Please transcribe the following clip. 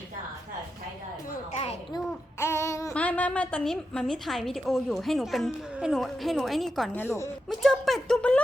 ถ้าใช้ได้ หนูถ่ายรูปเอง ไม่ไม่ไม่ตอนนี้มันมีถ่ายวิดีโออยู่ให้หนูเป็นให้หนูไอ้นี่ก่อนไงลูกไม่เจอเป็ดตัวเบล